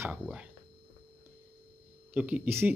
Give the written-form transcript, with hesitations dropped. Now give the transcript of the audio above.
हुआ है, क्योंकि इसी